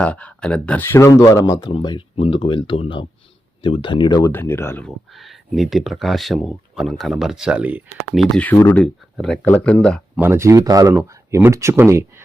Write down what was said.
ఆయన దర్శనం ద్వారా మాత్రం ముందుకు వెళ్తూ ఉన్నాం. నువ్వు ధన్యుడవు, ధన్యురాలువు. నీతి ప్రకాశము మనం కనబరచాలి. నీతి శూరుడి రెక్కల క్రింద మన జీవితాలను ఎముడ్చుకొని.